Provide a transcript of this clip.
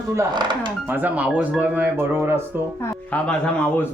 तुला माझा मावस भाऊ माझ्या बरोबर असतो. हा माझा मावस.